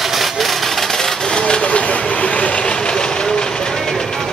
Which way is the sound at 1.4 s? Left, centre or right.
Left.